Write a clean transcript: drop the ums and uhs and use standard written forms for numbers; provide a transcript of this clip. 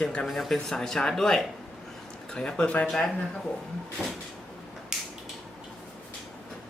สำคัญมันยังเป็นสายชาร์จด้วย ขออนุญาตเปิดไฟแป๊บนะครับผม